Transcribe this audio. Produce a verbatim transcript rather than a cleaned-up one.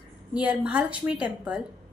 Near Mahalakshmi Temple.